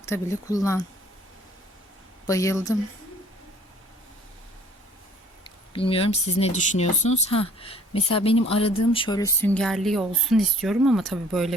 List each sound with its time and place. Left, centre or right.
0.0 s speech: centre
2.2 s speech: centre
5.7 s speech: centre